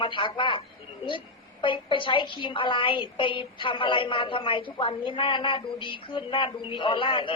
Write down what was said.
มาทักว่าอุ๊ยไปใช้ครีมอะไร ไปทำอะไรมาทำไมทุกวันนี้หน้าดูดีขึ้นหน้าดูมีออร่า